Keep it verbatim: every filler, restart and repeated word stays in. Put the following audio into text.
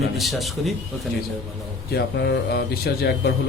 বিশ্বাস করি ওখানে গেলে ভালো হবে। যে আপনার আহ, বিশ্বাস যে একবার হলো।